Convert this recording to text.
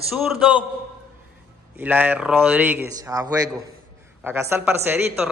Zurdo y la de Rodríguez, a fuego. Acá está el parcerito.